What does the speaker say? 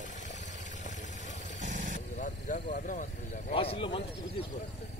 వాసిల్లో మంచి తీసుకో.